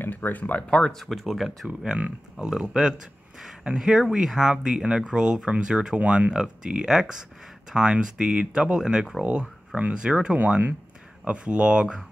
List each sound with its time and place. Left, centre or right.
0.0 s speech: left
0.9 s speech: centre
1.7 s speech: centre
10.0 s speech: centre
10.3 s speech: right
11.2 s speech: right